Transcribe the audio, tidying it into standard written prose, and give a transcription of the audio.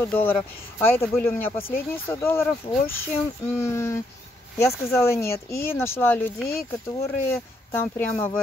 Долларов. А это были у меня последние 100 долларов. В общем, я сказала нет. И нашла людей, которые там прямо в